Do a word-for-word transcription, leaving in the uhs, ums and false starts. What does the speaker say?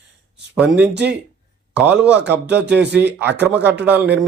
స్పందించి కాలువ కబ్జా చేసి అక్రమ కట్టడాలు నిర్మి.